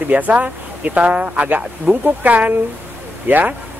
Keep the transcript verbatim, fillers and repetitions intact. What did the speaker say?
Biasa kita agak bungkukkan ya.